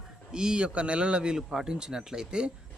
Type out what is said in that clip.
ఈ యొక్క నెలల వీళ్ళు పాటించినట్లయితే.